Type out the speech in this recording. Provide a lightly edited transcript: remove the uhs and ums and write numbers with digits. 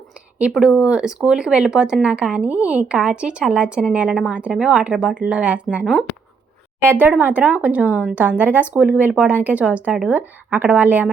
ఇప్పుడు స్కూల్కి వెళ్ళిపోతున్నా కానీ కాచి చల్లార్చిన నీళ్ళను మాత్రమే వాటర్ బాటిల్లో వేస్తున్నాను. పెద్దోడు మాత్రం కొంచెం తొందరగా స్కూల్కి వెళ్ళిపోవడానికే చూస్తాడు. అక్కడ వాళ్ళు ఏమన్నా.